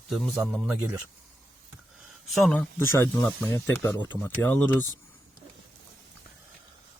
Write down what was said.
Yaptığımız anlamına gelir. Sonra dış aydınlatmayı tekrar otomatiğe alırız.